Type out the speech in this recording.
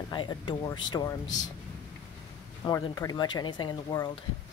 I adore storms more than pretty much anything in the world.